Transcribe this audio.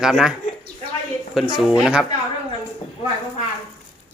ครับนะ เพิ่นสู้นะครับ เจ้าเรื่องกันไหวบ่ผ่าน